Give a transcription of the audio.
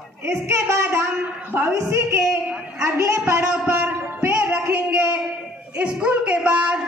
इसके बाद हम भविष्य के अगले पड़ाव पर पैर रखेंगे। स्कूल के बाद।